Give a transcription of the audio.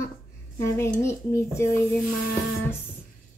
鍋に水を入れます。